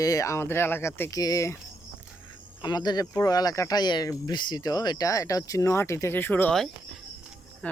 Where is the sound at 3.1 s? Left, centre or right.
Left.